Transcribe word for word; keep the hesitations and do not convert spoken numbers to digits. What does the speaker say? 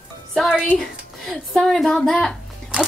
Sorry. Sorry about that.